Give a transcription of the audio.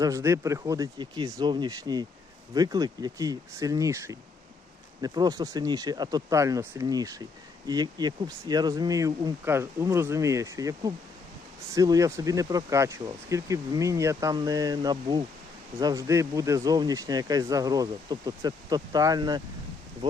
Завжди приходить якийсь зовнішній виклик, який сильніший. Не просто сильніший, а тотально сильніший. І яку б, я розумію, ум каже, ум розуміє, що яку б силу я в собі не прокачував, скільки б вмінь я там не набув, завжди буде зовнішня якась загроза. Тобто це тотальне.